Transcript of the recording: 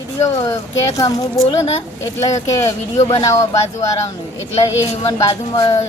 Video કે હું બોલું ને એટલે કે વિડીયો બનાવો બાજુવાળાનું, એટલે એ મને બાજુમાં.